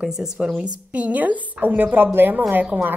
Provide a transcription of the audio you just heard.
Consequências foram espinhas. O meu problema, né, com a